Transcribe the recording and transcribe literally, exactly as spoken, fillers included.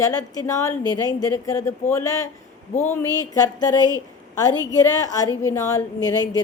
ஜலத்தினால் நிறைந்திருக்கிறது போல பூமி கர்த்தரை அறிகிற அறிவினால் நிறைந்திருக்கும்.